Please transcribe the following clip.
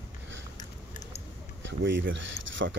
Waving. Get the fuck.